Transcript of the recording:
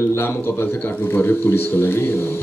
लामो कपाल चाहिँ काट्नु पर्यो पुलिसको लागि।